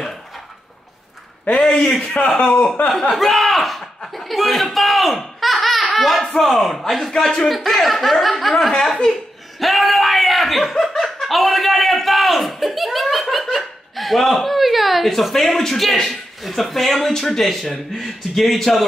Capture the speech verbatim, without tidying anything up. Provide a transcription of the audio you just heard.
There you go. Ross! Where's the phone? What phone? I just got you a gift. You're not happy? Hell no, I ain't happy. I want a goddamn phone. Well, oh my God. It's a family tradition. It's a family tradition to give each other.